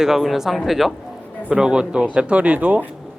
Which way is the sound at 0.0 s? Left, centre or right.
Centre.